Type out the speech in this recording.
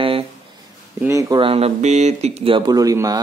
Ini kurang lebih 35.